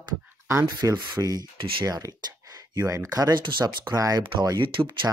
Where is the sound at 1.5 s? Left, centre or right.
Right.